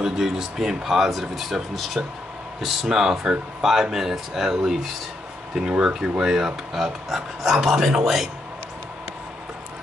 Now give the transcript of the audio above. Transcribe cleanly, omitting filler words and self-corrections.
Dude, just being positive and stuff, and just smile for 5 minutes at least. Then you work your way up, up, up, up, up, and away.